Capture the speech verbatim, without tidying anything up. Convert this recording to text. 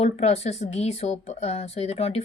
Cold process ghee soap. So இது twenty.